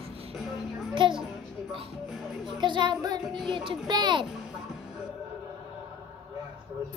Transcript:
Cause I'm putting you to bed.